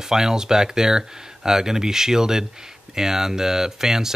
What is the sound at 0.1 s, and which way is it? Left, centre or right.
Speech, centre.